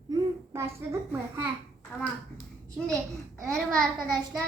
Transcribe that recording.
Başladık mı? He, tamam. Şimdi merhaba arkadaşlar.